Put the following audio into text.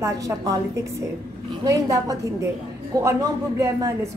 Sa politics eh. Ngayon dapat hindi. Kung ano ang problema, let's